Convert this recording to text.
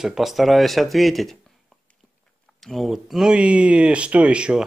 Постараюсь ответить. Вот. Ну и что еще?